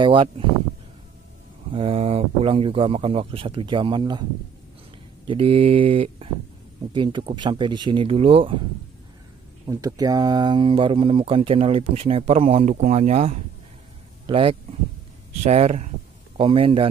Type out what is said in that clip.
Lewat pulang juga makan waktu 1 jaman lah. Jadi mungkin cukup sampai di sini dulu. Untuk yang baru menemukan channel Ipung Sniper, mohon dukungannya, like, share, komen, dan